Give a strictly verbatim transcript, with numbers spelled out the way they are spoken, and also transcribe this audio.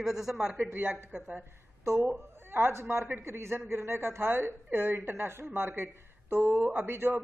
वजह से market react करता है। तो आज मार्केट के रीज़न गिरने का था इंटरनेशनल मार्केट। तो अभी जो।